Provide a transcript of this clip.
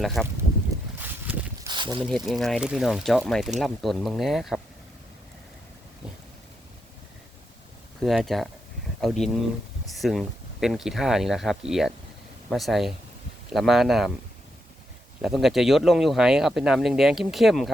ล่ะครับ บ่แม่นเฮ็ดง่ายๆเด้อพี่น้องเจาะไม้เป็นลำต้นเบิ่งแหน่ครับ เพื่อจะเอาดินซึ่งเป็นขี้ท่านี่แหละครับขี้เอียด มาใส่ ละมาน้ำ แล้วเพิ่นก็จะหยดลงอยู่ไหครับเป็นน้ำแดงๆเข้มๆครับ